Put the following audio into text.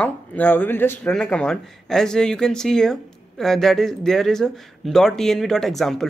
Now we will just run a command. As you can see here, that is, there is a .env.example.